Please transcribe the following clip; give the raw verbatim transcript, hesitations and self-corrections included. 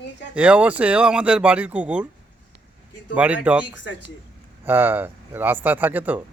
এ অবশ্য এও আমাদের বাড়ির কুকুর, বাড়ির ডগ। আছে। হ্যাঁ, রাস্তায় থাকে তো।